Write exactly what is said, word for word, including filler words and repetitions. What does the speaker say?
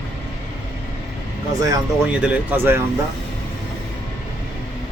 Gaz ayağında, on yedili gaz ayağında.